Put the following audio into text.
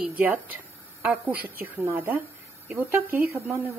Едят, а кушать их надо. И вот так я их обманываю.